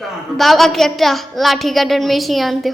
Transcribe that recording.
বাবাকে একটা লাঠি কাটার মেশিন আনতে।